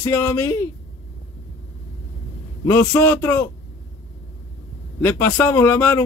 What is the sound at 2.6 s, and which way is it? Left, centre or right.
Speech, centre.